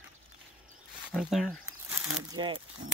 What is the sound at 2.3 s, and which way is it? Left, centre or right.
Speech, centre.